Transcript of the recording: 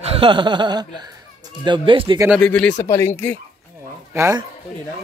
The best, di ka na bibili sa palengke. Ha? Pwede na.